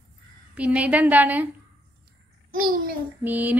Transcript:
പിന്നെ ഇതെന്താണ്? മീൻ.